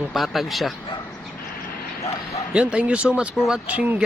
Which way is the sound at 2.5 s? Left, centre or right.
Right.